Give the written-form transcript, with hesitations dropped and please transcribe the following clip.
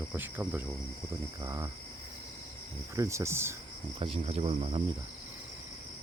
좋고 식감도 좋은 포도니까 프린세스 관심 가져볼 만합니다.